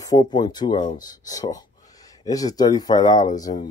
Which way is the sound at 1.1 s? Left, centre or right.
Centre.